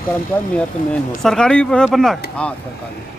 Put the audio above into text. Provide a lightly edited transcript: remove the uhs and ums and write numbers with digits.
कर्मचारी मेयर तो मेन होता। सरकारी बंदा है? हाँ, सरकारी।